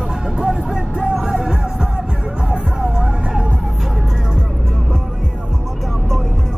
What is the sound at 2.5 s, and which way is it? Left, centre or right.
Vehicle, right.